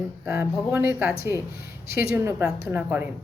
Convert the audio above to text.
ভগবানের কাছে সেজন্য প্রার্থনা করেন।